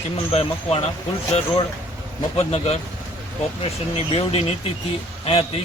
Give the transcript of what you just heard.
Chimanbhai Makwana, Fulsar road, Mafatnagar. કોર્પોરેશનની બેવડી નીતિથી અહીંયા.